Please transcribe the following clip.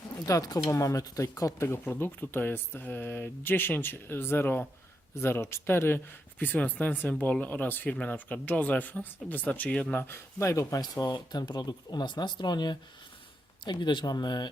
Dodatkowo mamy tutaj kod tego produktu, to jest 10004. Wpisując ten symbol oraz firmę na przykład Joseph, wystarczy jedna, znajdą Państwo ten produkt u nas na stronie. Jak widać, mamy